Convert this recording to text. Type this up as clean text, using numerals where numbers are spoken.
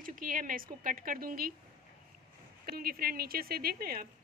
चुकी है, मैं इसको कट कर दूंगी फ्रेंड। नीचे से देख रहे हैं आप।